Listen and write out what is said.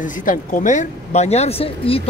Necesitan comer, bañarse y